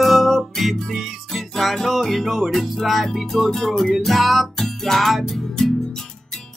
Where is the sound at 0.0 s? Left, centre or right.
Centre.